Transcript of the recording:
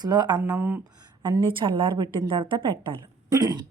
అన్నం అన్నీ చల్లారబెట్టిన తర్వాత పెట్టాలి.